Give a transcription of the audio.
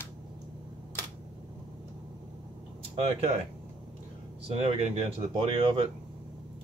Okay, so now we're getting down to the body of it.